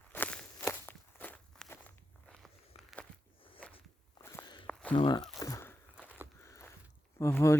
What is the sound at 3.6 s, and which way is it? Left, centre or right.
Walk, left.